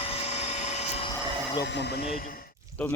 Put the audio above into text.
બ્લોગમાં બનાવી. તો.